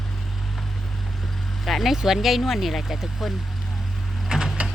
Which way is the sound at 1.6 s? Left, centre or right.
Centre.